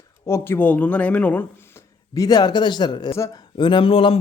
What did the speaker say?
Ok gibi olduğundan emin olun. Bir de arkadaşlar önemli olan.